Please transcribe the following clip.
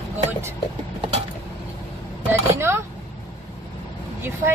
Good. Daddy, no? Did you find